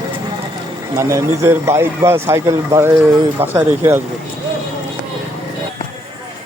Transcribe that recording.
মানে নিজের বাইক বা সাইকেল বাসায় রেখে আসবো।